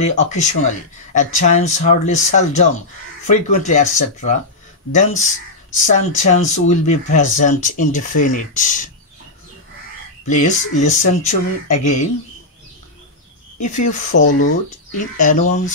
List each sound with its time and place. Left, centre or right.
0.0 s speech: centre
10.2 s speech: centre
13.6 s speech: centre